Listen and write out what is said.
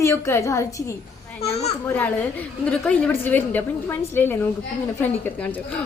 ഒക്കെ ജാതിച്ചിരി. ഞാൻ നോക്കുമ്പോ ഒരാള് ഇങ്ങനെ കയ്യിൽ പിടിച്ചിട്ട് വരുന്നുണ്ട്. അപ്പൊ എനിക്ക് മനസ്സിലായില്ലേ, നോക്കുമ്പോ ഇങ്ങനെ ഫ്രണ്ടിൽ കാണിച്ചു.